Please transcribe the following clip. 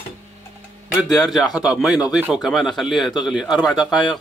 بدي ارجع احطها بمي نظيفة وكمان أخليها تغلي 4 دقائق.